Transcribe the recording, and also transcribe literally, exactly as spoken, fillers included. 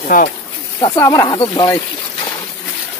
চাচা আমার হাতত ধরাই।